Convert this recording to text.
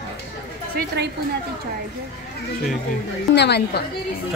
Sir, try po natin charger. Sige. Naman po.